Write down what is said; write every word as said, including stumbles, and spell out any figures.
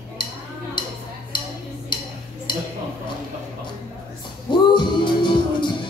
Woo!